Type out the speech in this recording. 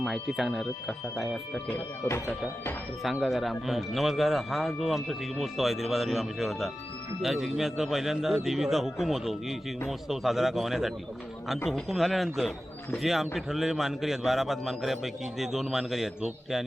माहिती सांगणार आहोत कसा काय असतं खेळ करूचा, तर सांगा जरा आमका. नमस्कार. हा जो आमचा शिगमोत्सव आहे देवबाजार रामेश्वरचा, या शिगम्याचा पहिल्यांदा देवीचा हुकूम होतो की शिगमोत्सव साजरा करण्यासाठी. आणि तो हुकूम झाल्यानंतर जे आमचे ठरलेले मानकरी आहेत, 12-5 मानकऱ्यापैकी जे दोन मानकरी आहेत, धोपटे आणि